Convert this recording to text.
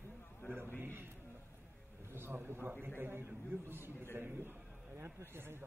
De la pouliche, de façon à pouvoir détailler le mieux possible les allures. Elle est un peu serrée.